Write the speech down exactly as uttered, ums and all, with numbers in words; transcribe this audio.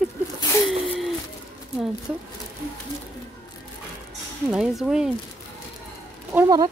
هانتو والله زوين. أول مرة.